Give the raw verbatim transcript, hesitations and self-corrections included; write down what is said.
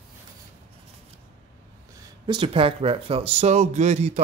Mister Packrat felt so good he thought.